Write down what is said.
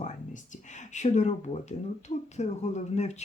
Щодо роботи, ну тут головне.